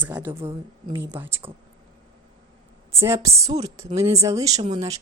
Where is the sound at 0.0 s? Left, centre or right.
Centre.